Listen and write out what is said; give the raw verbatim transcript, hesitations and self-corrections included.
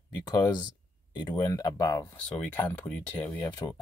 Because it went above, so we can't put it here. We have to.